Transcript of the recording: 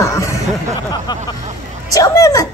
Cuma memang.